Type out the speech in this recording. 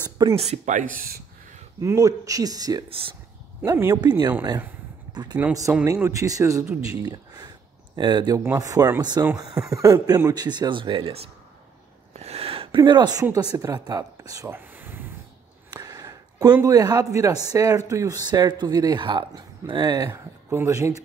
Principais notícias, na minha opinião, né? Porque não são nem notícias do dia. De alguma forma são até notícias velhas. Primeiro assunto a ser tratado, pessoal. Quando o errado vira certo e o certo vira errado, né? Quando a gente